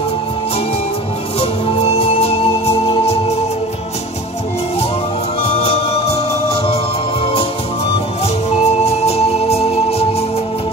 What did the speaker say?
(no speech)